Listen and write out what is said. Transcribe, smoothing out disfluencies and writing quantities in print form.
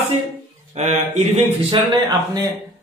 से Irving Fisher ने अपने